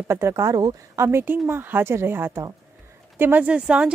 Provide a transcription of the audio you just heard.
પત્રકારો આ મીટિંગમાં હાજર રહ્યા હતા. તેમજ સાંજે.